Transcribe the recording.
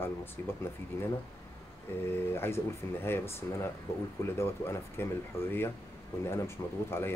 مصيبتنا في ديننا. عايز أقول في النهاية بس إن أنا بقول كل دوت وأنا في كامل الحرية، وإن أنا مش مضغوط عليا.